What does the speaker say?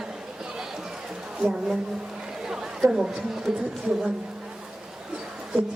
ยามนั้น กระหม่อมฉันพุทธเทวัน จะ